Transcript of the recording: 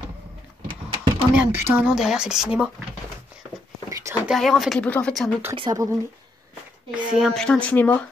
Oh merde, putain, non, derrière c'est le cinéma. Putain, derrière en fait les poteaux, en fait c'est un autre truc, c'est abandonné. C'est un putain de cinéma.